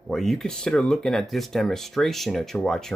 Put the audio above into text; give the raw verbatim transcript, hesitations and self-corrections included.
Well, you consider looking at this demonstration that you're watching.